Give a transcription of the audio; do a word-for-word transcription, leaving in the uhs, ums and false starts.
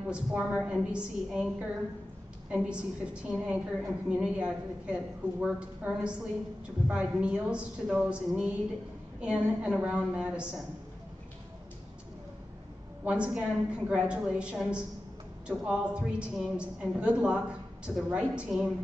Was former N B C anchor, N B C fifteen anchor and community advocate who worked earnestly to provide meals to those in need in and around Madison. Once again, congratulations to all three teams and good luck to the right team.